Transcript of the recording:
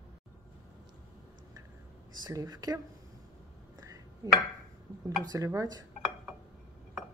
Сливки. И буду заливать.